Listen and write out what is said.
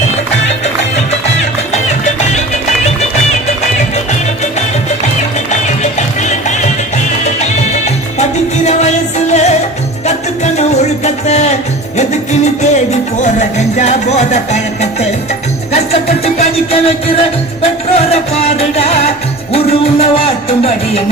படிக்கிற வயசுல கத்துக்கணும் ஒழுக்கத்தை, எதுக்கு நீ தேடி போற கஞ்சா போத பழக்கத்தை? கஷ்டப்பட்டு படிக்க வைக்கிற பெற்றோரை பாருடா, ஒரு உன்னை வாட்டும்படி.